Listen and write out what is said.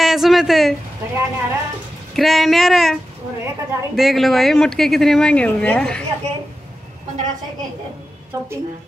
सुमित? किराया न्यारा। देख लो भाई, मटके कितने महंगे हो गए। 1500 के।